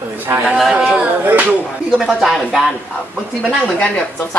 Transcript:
ใช่ พี่ก็ไม่เข้าใจเหมือนกันบางทีมานั่งเหมือนกันแบบส